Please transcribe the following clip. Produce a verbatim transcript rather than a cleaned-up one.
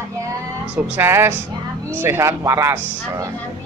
Ya. Sukses, Ya, amin. Sehat, waras. Amin, amin.